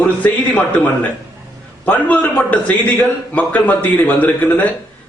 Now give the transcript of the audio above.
ஒரு செய்தி மட்டுமல்ல, பல்வேறுபட்ட செய்திகள் மக்கள் மத்தியிலே வந்திருக்கின்றன.